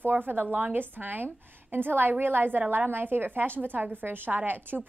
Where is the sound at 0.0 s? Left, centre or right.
Right.